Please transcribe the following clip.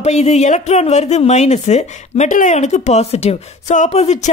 அப்போ இது எலக்ட்ரான் வருது minus, metal அயானுக்கு positive. So opposite.